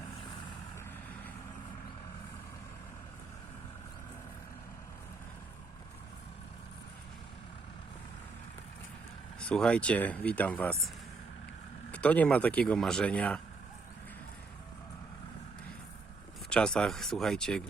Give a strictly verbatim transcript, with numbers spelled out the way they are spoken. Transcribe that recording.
Słuchajcie, witam Was. Kto nie ma takiego marzenia w czasach, słuchajcie,